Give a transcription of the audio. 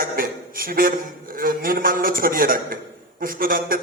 রাখবে, শিবের নির্মাল্য ছড়িয়ে রাখবে। পুষ্পদন্তের।